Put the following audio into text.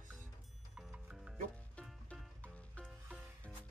よっ。